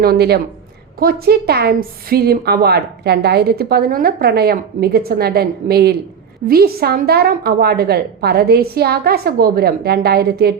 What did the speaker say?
1-ലും. Kochi times film award 2011 പ്രണയം മികച്ച നടൻ മെയിൽ. വി ശാന്താറാം അവാർഡുകൾ. പരദേശി ആകാശഗോപുരം 2008.